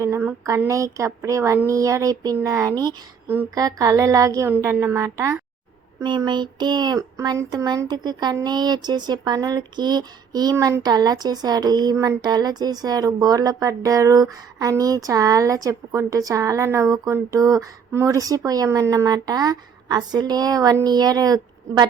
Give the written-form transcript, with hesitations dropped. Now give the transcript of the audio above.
కన్నయ్యకి అప్పుడే 1 ఇయర్ అయిపోయిందా అని ఇంకా కలలాగే ఉందన్నమాట. మేమైతే మంత్ మంత్కి కన్నయ్య చేసే పనులకి ఈ మంత్ అలా చేశారు, ఈ మంత్ అలా చేశారు, బోర్ల పడ్డారు అని చాలా చెప్పుకుంటూ చాలా నవ్వుకుంటూ మురిసిపోయామన్నమాట. అసలే 1 ఇయర్.